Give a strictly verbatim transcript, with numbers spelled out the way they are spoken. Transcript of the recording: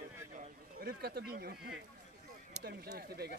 Rybka to biniu. Też mi się nie chce biegać.